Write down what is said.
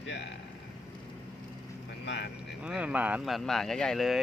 มันหมาน หมานหมานหมานก็ใหญ่เลย